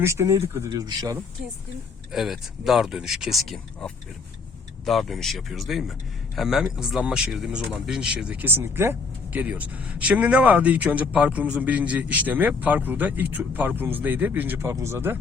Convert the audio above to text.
Dönüşte neye dikkat ediyoruz Büşra Hanım? Keskin. Evet, dar dönüş, keskin. Aferin. Dar dönüş yapıyoruz değil mi? Hemen hızlanma şeridimiz olan birinci şeride kesinlikle geliyoruz. Şimdi ne vardı ilk önce parkurumuzun birinci işlemi? Parkurda ilk parkurumuz neydi? Birinci parkurumuzun adı?